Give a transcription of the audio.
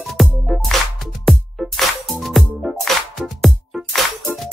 (no speech)